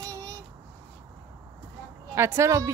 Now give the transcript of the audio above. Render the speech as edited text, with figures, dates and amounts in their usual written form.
A co robi?